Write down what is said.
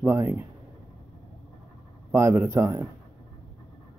Buying 5 at a time.